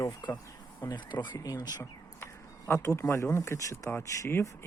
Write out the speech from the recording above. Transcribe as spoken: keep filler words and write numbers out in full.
У них трохи інша. А тут малюнки читачів.